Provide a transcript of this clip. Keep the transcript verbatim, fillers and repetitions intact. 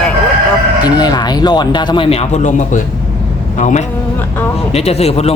กินหลายๆร้อนได้ทำไมไม่เอาพัดลมมาเปิด เอาไหม เอา เดี๋ยวจะซื้อพัดลม